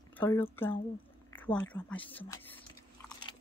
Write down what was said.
덜 느끼하고 좋아 좋아. 맛있어 맛있어.